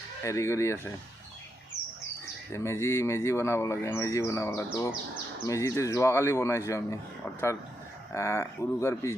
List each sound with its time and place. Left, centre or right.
0.2 s speech: centre
2.5 s speech: centre
8.1 s speech: centre